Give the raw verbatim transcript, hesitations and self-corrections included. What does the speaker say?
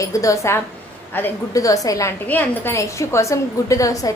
Egg dosa, అదే గుడ్డు దోశ ఇలాంటివి. అందుకని యశు కోసం గుడ్డు దోశ.